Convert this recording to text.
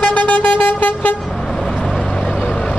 (no speech)